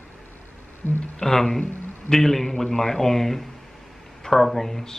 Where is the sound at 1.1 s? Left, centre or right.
Centre.